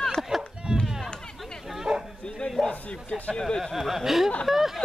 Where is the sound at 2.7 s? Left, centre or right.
Left.